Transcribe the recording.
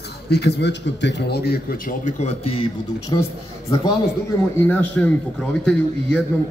I kad smo već kod tehnologije koje će oblikovati budućnost, zahvalnost dugujemo i našem pokrovitelju i jednom